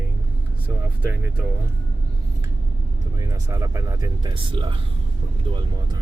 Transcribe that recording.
So after nito, ito may nasa harapan natin, Tesla from Dual Motor.